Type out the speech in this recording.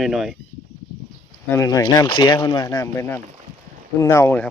หน่อยๆ น้ำหน่อยๆ น้ำเสียเพิ่นว่า น้ำเป็นน้ำมันเน่าเลยครับ